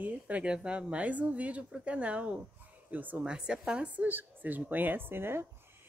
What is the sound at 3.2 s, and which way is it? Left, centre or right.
Speech, centre.